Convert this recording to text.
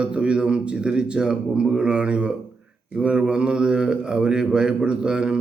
വിധം ചിതറിച്ച കൊമ്പുകളാണിവ. ഇവർ വന്നത് അവരെ ഭയപ്പെടുത്താനും.